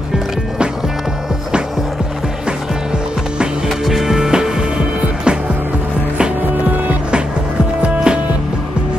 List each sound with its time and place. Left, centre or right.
3.6 s music: centre
7.8 s music: centre